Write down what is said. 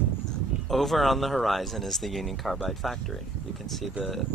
Over on the horizon is the Union Carbide factory. You can see the